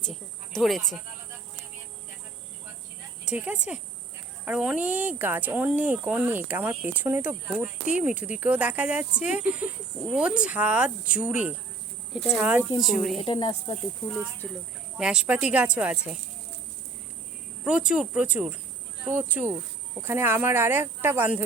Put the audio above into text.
ধরেছে, ঠিক আছে। আর অনেক গাছ, অনেক অনেক। আমার পেছনে তো ভর্তি, মিঠুদিকেও দেখা যাচ্ছে, পুরো ছাদ জুড়ে। এটা ছাদ জুড়ে। এটা নাশপাতি ফুল এসেছিল। নাশপাতি গাছও আছে প্রচুর প্রচুর প্রচুর। ওখানে আমার আর একটা বান্ধবী।